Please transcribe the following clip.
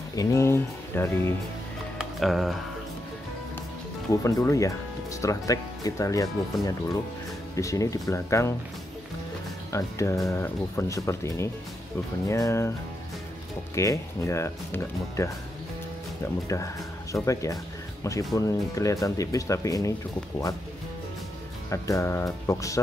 Ini dari woven dulu ya. Setelah tag kita lihat wovennya dulu. Di sini di belakang ada woven seperti ini. Wovennya oke, nggak mudah sobek ya. Meskipun kelihatan tipis tapi ini cukup kuat. Ada boxer.